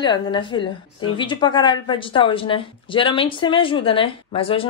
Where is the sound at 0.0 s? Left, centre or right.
Centre.